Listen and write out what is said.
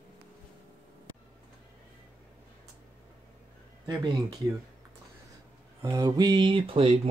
They're being cute. We played